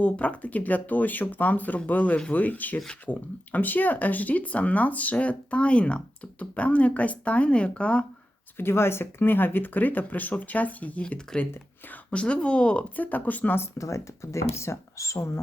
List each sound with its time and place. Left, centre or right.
0.0 s speech: left
8.5 s speech: left
12.1 s speech: left
13.7 s speech: left